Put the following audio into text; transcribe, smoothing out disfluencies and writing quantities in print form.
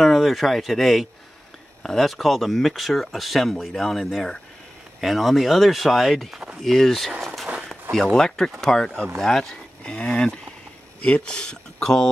Another try today. That's called a mixer assembly down in there. And on the other side is the electric part of that, and it's called